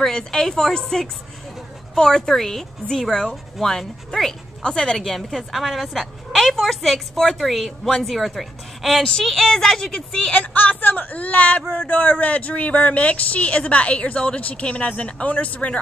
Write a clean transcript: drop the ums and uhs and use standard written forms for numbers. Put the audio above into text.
Is A4643013. I'll say that again because I might have messed it up. A4643103. And she is, as you can see, an awesome Labrador Retriever mix. She is about 8 years old and she came in as an owner surrender.